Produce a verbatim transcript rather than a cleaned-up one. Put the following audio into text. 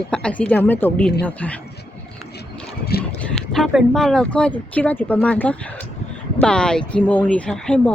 พระอาทิตย์ยังไม่ตกดินแล้วค่ะ ถ้าเป็นบ้านเราก็คิดว่าอยู่ประมาณสักบ่ายกี่โมงดีคะให้มอง